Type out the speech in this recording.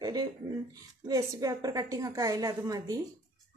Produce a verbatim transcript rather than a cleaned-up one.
ഒരു waste paper cutting ഒക്കെ ആയാലും അത് മതി.